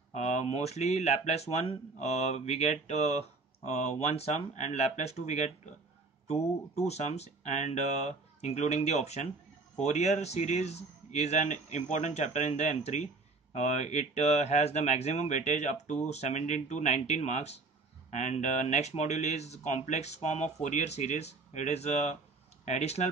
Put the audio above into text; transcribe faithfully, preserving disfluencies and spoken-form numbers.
Uh, mostly Laplace one uh, we get uh, uh, one sum, and Laplace two we get two, two sums, and uh, including the option. Fourier series is an important chapter in the M three. Uh, it uh, has the maximum weightage up to seventeen to nineteen marks. And uh, next module is complex form of Fourier series. It is uh, additional.